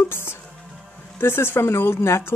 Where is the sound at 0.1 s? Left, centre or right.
Left.